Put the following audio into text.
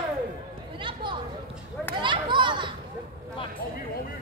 Põe na bola! Põe na bola!